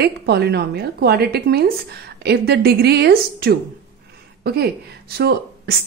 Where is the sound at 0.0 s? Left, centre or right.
Right.